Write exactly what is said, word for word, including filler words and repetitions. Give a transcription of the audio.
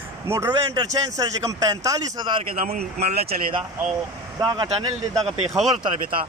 موټروی انټرچینج سره چې کوم پنځلس هزار کې زمونږ مرله چلېده، او دغه ټنل دی دغه پېښور طرف ته.